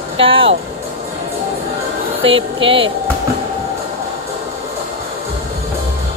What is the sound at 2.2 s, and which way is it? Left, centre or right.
Speech, right.